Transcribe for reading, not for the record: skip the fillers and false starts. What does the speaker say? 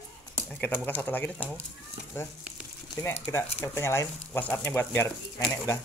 Kita buka satu lagi deh tahu. Udah. Sini kita nyalain WhatsApp-nya buat biar nenek udah.